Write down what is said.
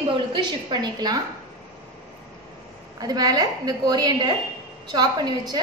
பவுலுக்கு ஷிஃப்ட் பண்ணிக்கலாம். அது மேலே இந்த கோரியண்டர் சாப் பண்ணி வச்ச.